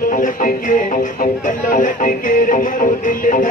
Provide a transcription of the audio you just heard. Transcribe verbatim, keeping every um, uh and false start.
लटके पल्लो लटके रे मारो दिल।